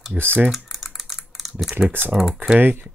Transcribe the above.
You see, the clicks are okay.